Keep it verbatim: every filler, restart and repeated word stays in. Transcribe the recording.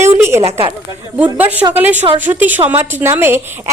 দেউলি এলাকার। বুধবার সকালে সরস্বতী সমাট নামে।